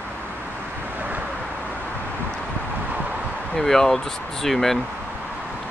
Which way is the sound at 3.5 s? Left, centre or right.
Centre.